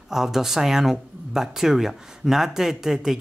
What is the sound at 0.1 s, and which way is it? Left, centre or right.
Speech, centre.